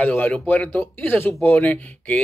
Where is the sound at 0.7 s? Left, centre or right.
Left.